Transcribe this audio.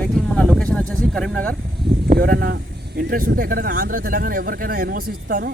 Vehicle మన location వచ్చేసి కరీంనగర్. ఎవరైనా ఇంట్రెస్ట్ ఉంటే ఎక్కడైనా ఆంధ్ర, తెలంగాణ ఎవరికైనా ఎన్ఓసి ఇస్తాను.